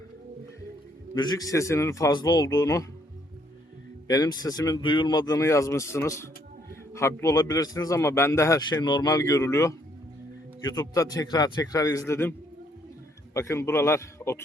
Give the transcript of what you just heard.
Müzik sesinin fazla olduğunu, benim sesimin duyulmadığını yazmışsınız. Haklı olabilirsiniz ama bende her şey normal görülüyor. YouTube'da tekrar tekrar izledim. Bakın buralar.